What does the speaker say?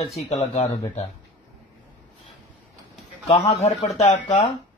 अच्छी कलाकार हो बेटा। कहाँ घर पड़ता है आपका?